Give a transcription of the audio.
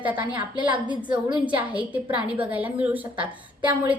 आणि आपल्याला अगदी जवळून जे आहे ते प्राणी बघायला मिळू शकतात. त्यामुळे.